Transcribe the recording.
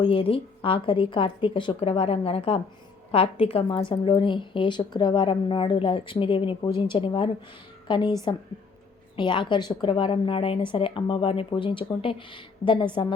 పోయేది ఆఖరి కార్తీక శుక్రవారం గనక కార్తీక మాసంలోని ఏ శుక్రవారం నాడు లక్ష్మీదేవిని పూజించని వారు కనీసం ఈ ఆఖరి శుక్రవారం నాడైనా సరే అమ్మవారిని పూజించుకుంటే ధన.